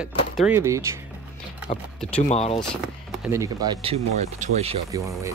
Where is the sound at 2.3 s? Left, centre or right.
Centre.